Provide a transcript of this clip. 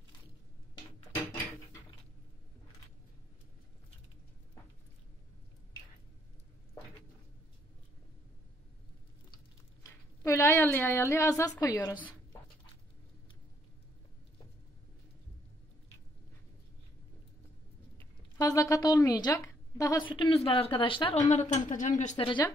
Böyle ayarlaya ayarlaya az az koyuyoruz. Fazla kat olmayacak. Daha sütümüz var arkadaşlar. Onları tanıtacağım, göstereceğim.